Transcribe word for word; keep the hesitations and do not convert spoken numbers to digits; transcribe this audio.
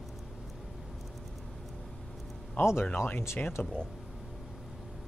Oh, they're not enchantable.